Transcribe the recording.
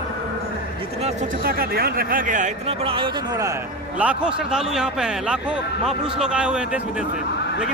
जितना स्वच्छता का ध्यान रखा गया है, इतना बड़ा आयोजन हो रहा है, लाखों श्रद्धालु यहाँ पे हैं, लाखों महापुरुष लोग आए हुए हैं देश विदेश से, लेकिन।